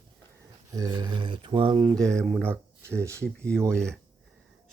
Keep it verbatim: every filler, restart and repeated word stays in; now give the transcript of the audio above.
에, 중앙대 문학 제십이 호에.